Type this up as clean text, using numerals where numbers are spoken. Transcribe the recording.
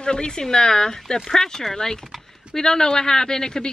Releasing the pressure, like we don't know what happened. It could be